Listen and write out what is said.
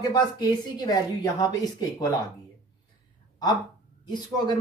आपके पास केसी की वैल्यू यहाँ पे इसके इक्वल आ गई है। अब इसको अगर